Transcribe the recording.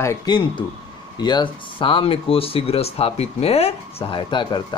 है, किंतु यह साम्य को शीघ्र स्थापित में सहायता करता।